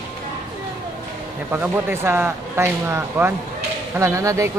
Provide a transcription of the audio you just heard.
May pag-abot sa time nga kuan. Hala na day ko.